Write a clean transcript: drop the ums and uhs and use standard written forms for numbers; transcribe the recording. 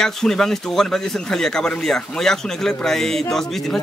Yak suni bangwi togani bagwi seng thaliya kabar liya. Mo yak suni khle prai 10-20 din.